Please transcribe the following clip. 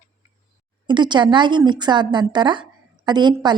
ಇದು ಚೆನ್ನಾಗಿ ಮಿಕ್ಸ್ ಆದ ನಂತರ ಅದೇನು ಪಲ್ಯ.